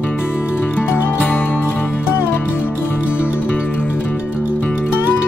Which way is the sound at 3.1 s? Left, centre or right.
Left.